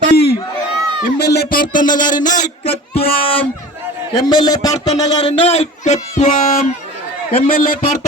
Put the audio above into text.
MLA పార్థన్న గారి నాయకత్వం, MLA పార్థన్న గారి నాయకత్వం, ఎమ్మెల్యే పార్థ.